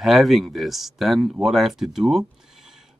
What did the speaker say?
Having this, then what I have to do,